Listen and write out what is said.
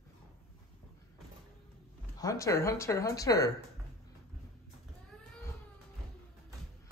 Hunter, Hunter, Hunter.